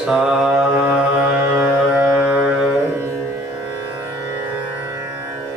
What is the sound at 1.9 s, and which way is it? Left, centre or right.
Music, centre.